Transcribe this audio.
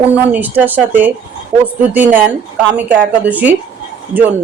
পূর্ণ নিষ্ঠার সাথে প্রস্তুতি নেন কামিকা একাদশীর জন্য।